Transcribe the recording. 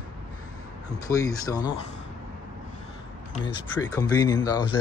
I'm pleased or not. I mean, it's pretty convenient that I was